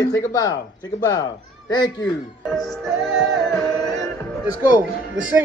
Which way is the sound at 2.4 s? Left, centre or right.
Centre.